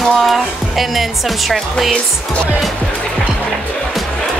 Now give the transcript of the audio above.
And then some shrimp, please.